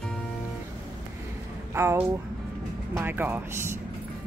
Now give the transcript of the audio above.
Oh my gosh.